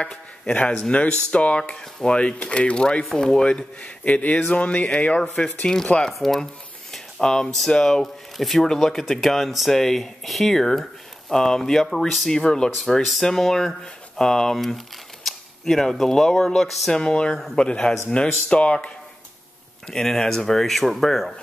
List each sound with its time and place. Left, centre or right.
0.5 s speech: left
4.5 s speech: left
5.3 s speech: centre
16.9 s speech: centre
19.9 s speech: centre